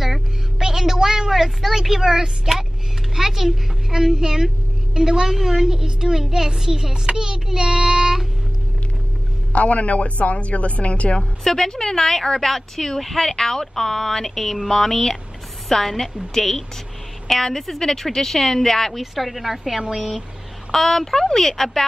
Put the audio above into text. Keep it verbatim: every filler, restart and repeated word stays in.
But in the one where the silly people are patching um, him, and the one where he's doing this, he says, Stigler. I want to know what songs you're listening to. So Benjamin and I are about to head out on a mommy-son date. And this has been a tradition that we started in our family um, probably about